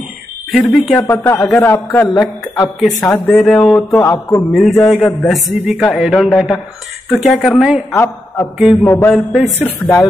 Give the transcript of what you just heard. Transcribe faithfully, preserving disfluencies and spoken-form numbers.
फिर भी क्या पता अगर आपका लक आपके साथ दे रहे हो तो आपको मिल जाएगा दस जी बी का add on data. तो क्या करना है, आप आपके मोबाइल पे सिर्फ डायल।